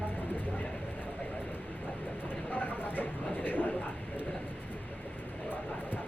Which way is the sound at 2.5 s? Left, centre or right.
Left.